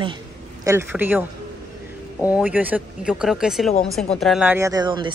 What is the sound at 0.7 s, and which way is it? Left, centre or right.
Speech, centre.